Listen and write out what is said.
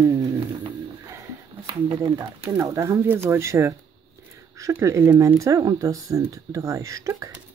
Was haben wir denn da? Genau, da haben wir solche Schüttelelemente und das sind 3 Stück.